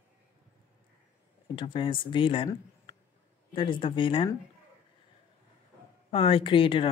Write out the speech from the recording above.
Interface VLAN, that is the VLAN. I created.